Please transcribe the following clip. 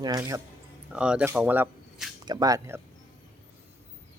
งานครับเจ้าของมารับกลับบ้านครับ